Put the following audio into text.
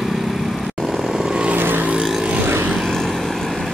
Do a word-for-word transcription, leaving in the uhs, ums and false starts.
(no speech)